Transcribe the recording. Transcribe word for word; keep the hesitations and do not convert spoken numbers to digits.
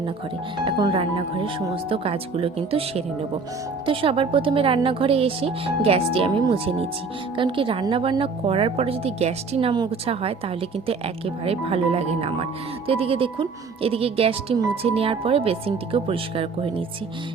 রান্নাঘরে। এখন রান্নাঘরের সমস্ত কাজগুলো কিন্তু সেরে নেব। তো সবার প্রথমে রান্নাঘরে এসে গ্যাসটি আমি মুছে নিচ্ছি, কারণ কি রান্না বান্না করার পরে যদি গ্যাসটি না মোছা হয় তাহলে কিন্তু একেবারে ভালো লাগে না আমার। তো এদিকে দেখুন, এদিকে গ্যাসটি মুছে নেওয়ার পরে বেসিনটিকেও পরিষ্কার করে নিচ্ছি।